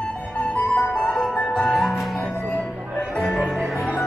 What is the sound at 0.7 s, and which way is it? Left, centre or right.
Music, centre.